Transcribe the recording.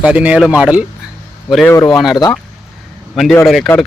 17 model, ஒரே ஒரு owner தான். வண்டியோட ரெக்கார்டு.